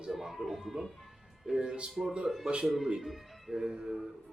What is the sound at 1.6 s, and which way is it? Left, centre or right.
Speech, right.